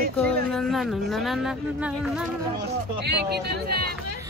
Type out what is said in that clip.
Na, na, na, na, na, na, na, na.